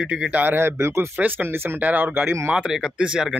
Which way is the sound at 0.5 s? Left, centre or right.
Right.